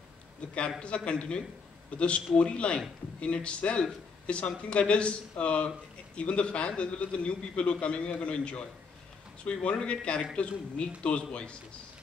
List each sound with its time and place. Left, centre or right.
0.7 s a man's voice: centre